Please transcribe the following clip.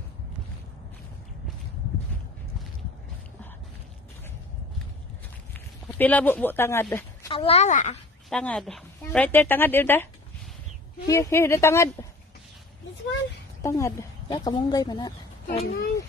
Pila bu tangad. Alala. Tangad. Right there, tangad, Ilda. Here, here, the tangad. This one? Tangad. Ya, kamunggay man na.